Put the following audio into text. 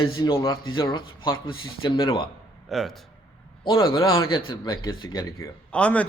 Benzin olarak, dizel olarak farklı sistemleri var. Evet. Ona göre hareket etmek gerekiyor. Ahmet.